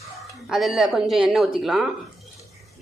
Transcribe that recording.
அதில் கொஞ்சம் எண்ணெய் ஊற்றிக்கலாம்.